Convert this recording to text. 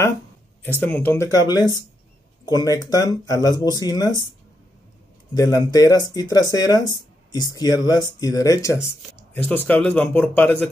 Este montón de cables conectan a las bocinas delanteras y traseras, izquierdas y derechas. Estos cables van por pares de